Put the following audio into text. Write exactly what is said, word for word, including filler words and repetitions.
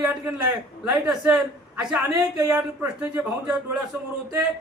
या ठिकाणी लाय- लाईट असेल, असे अनेक या प्रश्न जे भाऊंच्या डोळ्यासमोर होते.